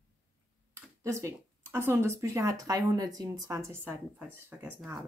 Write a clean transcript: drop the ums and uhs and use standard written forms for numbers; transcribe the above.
Deswegen. Achso, und das Büchlein hat 327 Seiten, falls ich es vergessen habe.